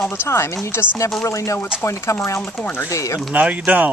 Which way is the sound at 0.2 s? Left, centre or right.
Left.